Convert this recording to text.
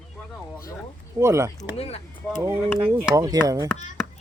อ้วนล่ะ ถุงนึงล่ะ โอ้ย ของแท้ไหม